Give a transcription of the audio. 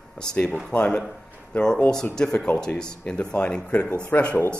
A stable climate, there are also difficulties in defining critical thresholds.